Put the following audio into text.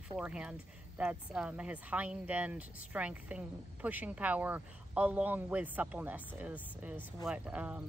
Forehand. That's his hind end strength and pushing power along with suppleness is what